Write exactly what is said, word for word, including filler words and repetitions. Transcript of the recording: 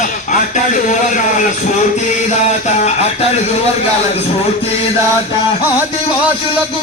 అట్టడుగు వర్గాల స్ఫూర్తిదాత, అట్టడుగు వర్గాలకు స్ఫూర్తిదాత. ఆదివాసులకు.